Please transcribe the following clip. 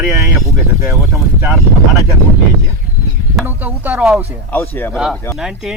અહીંયા પૂગે છે તે ઓછામાં ઓછી 4, 4.5 ફૂટની છે. આનું તો ઉતારો આવશે. આવશે, બરાબર છે. 90.